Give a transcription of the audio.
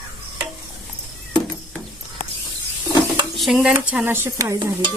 शेंगदाणे छान असे फ्राय झालेले.